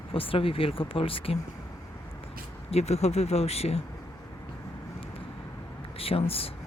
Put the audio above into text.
W Ostrowie Wielkopolskim, gdzie wychowywał się ksiądz.